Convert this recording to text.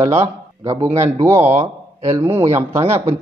Adalah gabungan dua ilmu yang sangat penting.